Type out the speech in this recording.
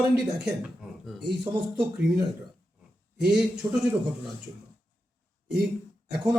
দেখেন, এই সমস্ত ক্রিমিনালরা এই ছোট ছোট ঘটনার জন্য এই এখন।